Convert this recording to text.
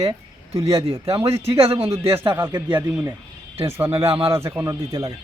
তুলিয়া দিও। তো আমি বলছি ঠিক আছে বন্ধু, দেশ না কালকে দিয়া দিমুনে ট্রান্সফার, নাহলে আমার আছে কোনো দিতে লাগে।